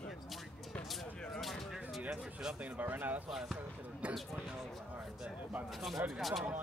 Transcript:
See, that's the shit I'm thinking about right now. That's why I started at 9:20. I was like, all right, bet. About 9:30.